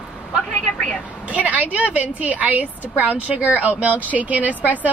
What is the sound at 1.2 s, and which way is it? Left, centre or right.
Speech, right.